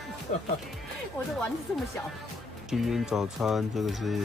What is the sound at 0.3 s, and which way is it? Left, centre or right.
Speech, left.